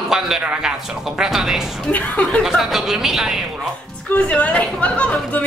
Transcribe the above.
Quando ero ragazzo, l'ho comprato adesso. Mi è costato 2000 euro. Scusi, ma lei, ma come 2000